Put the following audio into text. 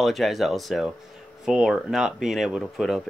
Apologize also for not being able to put up